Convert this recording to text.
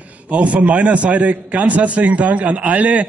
Auch von meiner Seite ganz herzlichen Dank an alle.